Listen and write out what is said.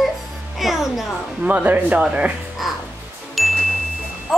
I don't know. Mother and daughter. Oh.